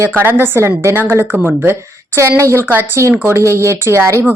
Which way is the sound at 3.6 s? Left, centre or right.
Right.